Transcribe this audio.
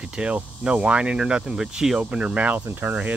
Could tell, no whining or nothing, but she opened her mouth and turned her head.